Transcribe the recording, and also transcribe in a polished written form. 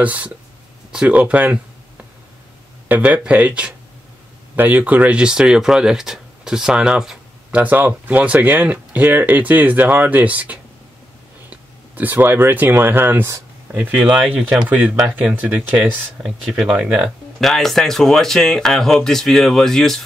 Was to open a web page that you could register your product to sign up. That's all. Once again, here it is, the hard disk. It's vibrating in my hands. If you like, you can put it back into the case and keep it like that. Guys, thanks for watching. I hope this video was useful.